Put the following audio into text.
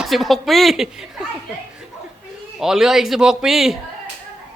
16 ปี อ๋อเหลืออีก 16 ปี